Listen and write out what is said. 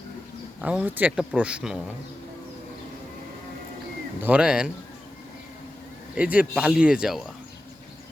আমার হচ্ছে একটা প্রশ্ন, ধরেন এই যে পালিয়ে যাওয়া।